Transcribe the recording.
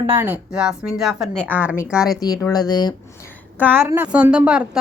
കൊണ്ടാണ് ജാസ്മിൻ ജാഫറിന്റെ ആർമിക്കാർ എത്തിയിട്ടുള്ളത്. കാരണം സ്വന്തം ഭർത്താവ്.